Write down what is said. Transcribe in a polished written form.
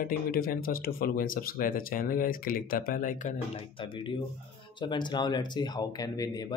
Starting video friend, first of all go and subscribe the channel guys, click the bell icon and like the video. So friends, now let's see how can we enable.